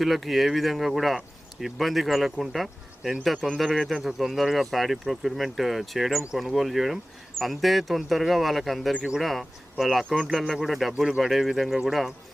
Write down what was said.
రైతులకు ఏ విధంగా కూడా ఇబ్బంది కలగకుండా ఎంత తొందరగా అయితే అంత తొందరగా ప్యాడీ ప్రొక్యూర్మెంట్ చేయడం, కొనుగోలు చేయడం, అంతే తొందరగా వాళ్ళకందరికీ కూడా వాళ్ళ అకౌంట్లలో కూడా డబ్బులు పడే విధంగా కూడా.